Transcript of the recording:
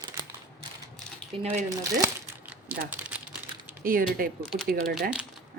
പിന്നെ വരുന്നത് ഇതാ ഈ ഒരു ടൈപ്പ് കുട്ടികളുടെ.